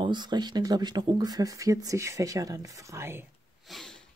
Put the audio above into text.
Ausrechnen, glaube ich, noch ungefähr 40 Fächer dann frei.